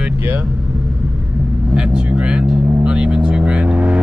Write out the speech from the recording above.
Third gear at 2 grand, not even 2 grand.